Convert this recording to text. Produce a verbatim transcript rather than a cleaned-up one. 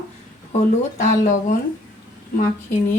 হলুদ আর লবণ মাখিয়ে নিয়ে।